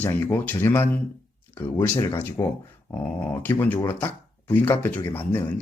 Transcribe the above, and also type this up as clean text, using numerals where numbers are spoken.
시장이고 저렴한 그 월세를 가지고 기본적으로 딱 무인카페 쪽에 맞는.